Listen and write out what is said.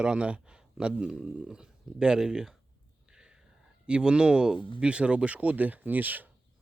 Рана на дереві. І воно більше робить шкоди, ніж.